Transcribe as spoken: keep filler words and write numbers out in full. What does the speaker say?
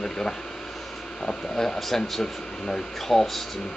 They've got a, a, a sense of, you know, cost and.